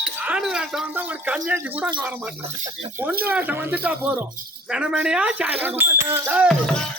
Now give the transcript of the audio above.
ஆணு வேஷம் வந்தா ஒரு கன்னியாச்சி கூட அங்க வர மாட்டான். பொண்ணு வேஷம் வந்துட்டா போறோம், மெனமெனையா சாயிரம்.